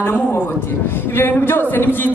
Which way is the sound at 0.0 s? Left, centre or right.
Left.